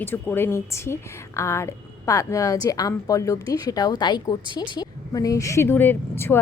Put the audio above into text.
কিছু করে নিচ্ছি। আর যে আম পল্লব দিই সেটাও তাই করছি, মানে সিঁদুরের ছোঁয়া।